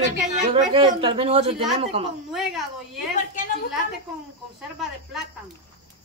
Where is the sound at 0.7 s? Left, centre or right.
Centre.